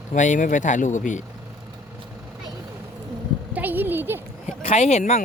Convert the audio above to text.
ทำไมเองไม่ไปถ่ายรูปกับพี่ ใจอีหลีดิ ใครเห็นมั่ง